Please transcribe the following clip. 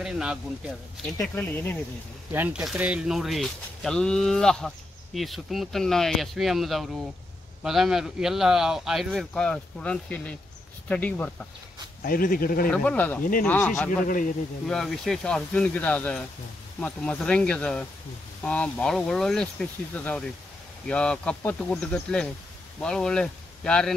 4 ಗುಂಟೆ ಅದ. 8 ಎಕರೆಯಲ್ಲಿ ಏನೇನಿದೆ ಇದು? 8 ಎಕರೆ ಇಲ್ಲಿ ನೋಡ್ರಿ, ಎಲ್ಲ ಈ ಸುತ್ತಮುತ್ತಲಿನ SVMದವರು, ಬಾದಾಮಿಯವರು ಎಲ್ಲ ಆಯುರ್ವೇದ ಸ್ಟೂಡೆಂಟ್ಸ್ ಇಲ್ಲಿ ಸ್ಟಡಿಗೆ ಬರ್ತಾರೆ. ಆಯುರ್ವೇದಿಕ್ ಗಿಡಗಳು ಹರ್ಬಲ್ ಅದ. ಏನೇನು ವಿಶೇಷ ಗಿಡಗಳು ಏನಿದೆ? ಇವಾಗ ವಿಶೇಷ ಅರ್ಜುನ್ ಗಿಡ ಅದ, ಮತ್ತು ಮದರಂಗಿ ಅದ. ಭಾಳ ಒಳ್ಳೊಳ್ಳೆ ಸ್ಪೆಸೀಸ್ ಅದಾವ್ರಿ. ಕಪ್ಪತ್ತು ಗುಡ್ಡಗತ್ಲೆ ಭಾಳ ಒಳ್ಳೆ ಯಾರೇನು.